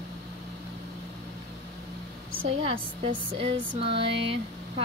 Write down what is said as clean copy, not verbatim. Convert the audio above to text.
So yes, this is my